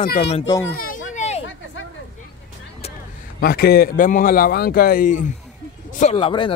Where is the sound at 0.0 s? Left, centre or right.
Left.